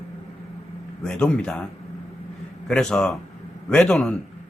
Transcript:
외도입니다. 그래서 외도는